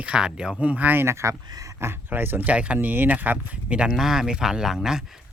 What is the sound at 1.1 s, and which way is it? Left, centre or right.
Speech, right.